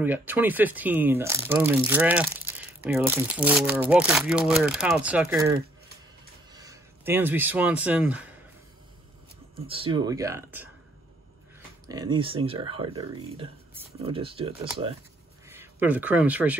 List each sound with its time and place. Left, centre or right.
0.0 s speech: centre
6.5 s speech: centre
9.7 s speech: centre
11.9 s speech: centre